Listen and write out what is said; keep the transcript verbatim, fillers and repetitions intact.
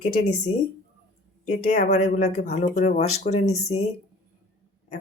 কেটে নিছি, কেটে আবার এগুলাকে ভালো করে ওয়াশ করে নিছি।